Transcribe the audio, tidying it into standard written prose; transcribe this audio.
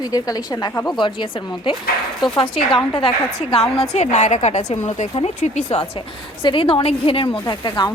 ঈদের কালেকশন দেখাবো গর্জিয়াসের মধ্যে। তো ফার্স্টে এই গাউনটা দেখাচ্ছি। গাউন আছে, নায়রা কাট আছে, মূলত এখানে থ্রি পিসও আছে। সেটা কিন্তু অনেক ঘেরের মধ্যে একটা গাউন।